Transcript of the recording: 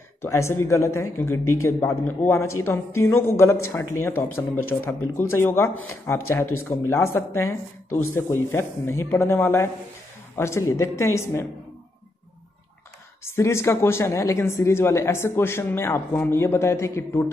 तो ऐसे भी गलत है क्योंकि डी के बाद में ओ आना चाहिए, तो हम तीनों को गलत छांट लिए हैं, तो ऑप्शन नंबर चौथा बिल्कुल सही होगा। आप चाहे तो इसको मिला सकते हैं, तो उससे कोई इफेक्ट नहीं पड़ने वाला है। और चलिए देखते हैं, इसमें सीरीज का क्वेश्चन है, लेकिन सीरीज वाले ऐसे क्वेश्चन में आपको हम ये बताए थे कि टोटल।